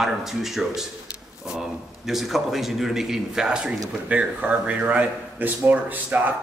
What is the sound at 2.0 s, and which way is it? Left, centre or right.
A man's voice, centre.